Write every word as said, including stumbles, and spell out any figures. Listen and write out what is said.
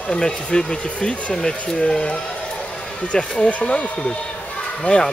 En met je, met je fiets en met je... Het is echt ongelooflijk. Maar ja,